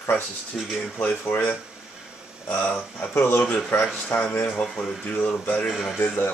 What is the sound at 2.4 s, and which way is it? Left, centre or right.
Speech, left.